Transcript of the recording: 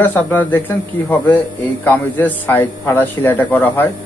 আপনারা দেখলেন কিভাবে এই কামিজের সাইড ফাড়া সেলাইটা করা হয়।